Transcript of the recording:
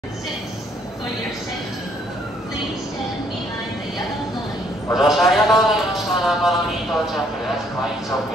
6. For your safety, please stand behind the yellow line. ご乗車ありがとうございました。中野に到着です。快速。